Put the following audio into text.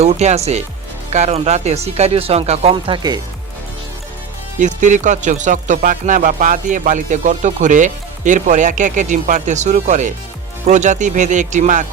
উঠে আসে, কারণ রাতে শিকারীর সংখ্যা কম থাকে। স্ত্রী কচ্ছপ শক্ত পাখনা বা পা দিয়ে বালিতে গর্ত খুঁড়ে এরপর একে একে ডিম পাড়তে শুরু করে। প্রজাতি ভেদে একটি মা।